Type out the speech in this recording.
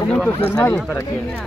Vamos a salir para que.